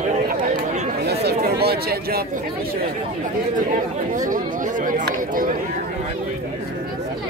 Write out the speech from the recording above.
That's a curveball change up for sure.